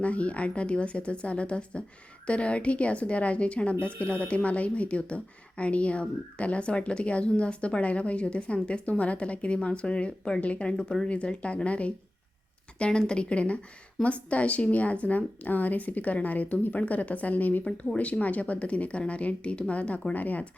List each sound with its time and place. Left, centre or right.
0.0 s a woman's voice: left